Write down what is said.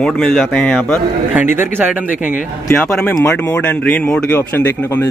Mode मिल जाते हैं यहाँ पर। एंड इधर की साइड हम देखेंगे तो यहाँ पर हमें mud mode and rain mode के ऑप्शन देखने को मिल